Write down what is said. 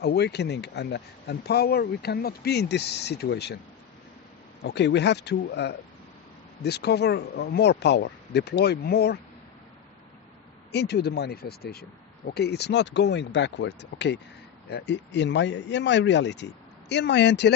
Awakening and power, we cannot be in this situation. Okay, we have to discover more power, deploy more into the manifestation. Okay, it's not going backward. Okay, in my reality, in my intellect.